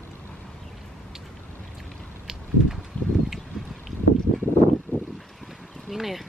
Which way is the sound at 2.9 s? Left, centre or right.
Left.